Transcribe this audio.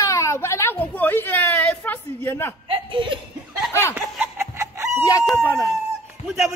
Ah, la wo wo, France ye na. Ah, we are keep on. Mudia,